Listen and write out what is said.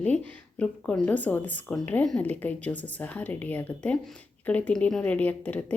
ರುಬ್ಕೊಂಡು ಸೋದಿಸ್ಕೊಂಡ್ರೆ ನೆಲ್ಲಿಕಾಯಿ ಜ್ಯೂಸು ಸಹ ರೆಡಿಯಾಗುತ್ತೆ. ಈ ಕಡೆ ತಿಂಡಿನೂ ರೆಡಿ ಆಗ್ತಿರುತ್ತೆ.